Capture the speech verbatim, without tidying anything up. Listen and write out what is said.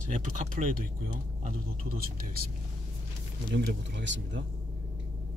애플 카플레이도 있고요. 안드로이드 오토도 지금 되어 있습니다. 한번 연결해 보도록 하겠습니다.